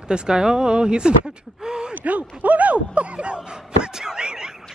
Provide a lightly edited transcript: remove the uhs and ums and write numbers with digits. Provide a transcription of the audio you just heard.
This guy, oh, he's about to, no, oh no, oh no.